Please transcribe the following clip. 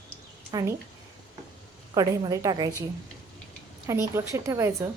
आणि कढईमध्ये टाकायची. आणि एक लक्षात ठेवायचं.